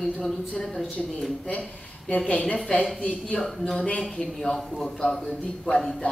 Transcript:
L'introduzione precedente, perché in effetti io non è che mi occupo proprio di qualità.